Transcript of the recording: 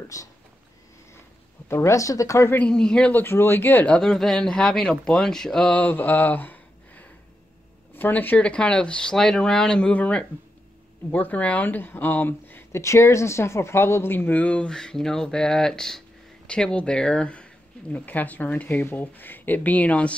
But the rest of the carpeting here looks really good, other than having a bunch of furniture to kind of slide around and move around, work around. The chairs and stuff will probably move, you know, that table there, you know, cast iron table, it being on